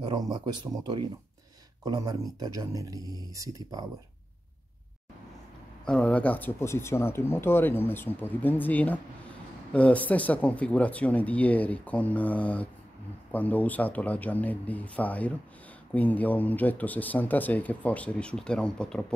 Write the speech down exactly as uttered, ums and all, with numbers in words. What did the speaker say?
Romba questo motorino con la marmitta Giannelli City Power. Allora ragazzi, ho posizionato il motore, gli ho messo un po' di benzina, eh, stessa configurazione di ieri con eh, quando ho usato la Giannelli Fire, quindi ho un getto sessantasei che forse risulterà un po' troppo.